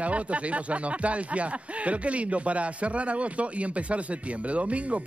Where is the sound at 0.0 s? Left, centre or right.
Right.